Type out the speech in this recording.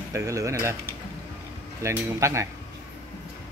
Từ cái lửa này lên, lên công tắc này.